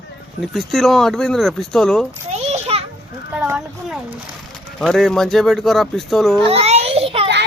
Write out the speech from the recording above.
నీ పిస్తీలు అటుపోయింది పిస్తోలు. ఇక్కడ వండుకున్నాయి. అరే మంచిగా పెట్టుకోరా పిస్తోలు.